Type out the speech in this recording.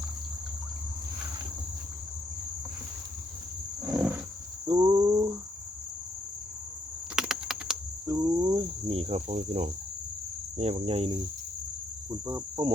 โอ้ โอ้ย นี่ครับพ่อแม่พี่น้อง แม่บักใหญ่หนึ่ง คุณป้าหม